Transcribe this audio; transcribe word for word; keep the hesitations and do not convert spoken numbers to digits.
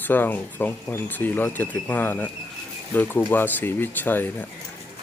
สร้าง สองพันสี่ร้อยเจ็ดสิบห้า นะ โดยครูบาศรีวิชัยนะ